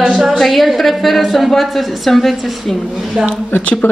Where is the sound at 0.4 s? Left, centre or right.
Centre.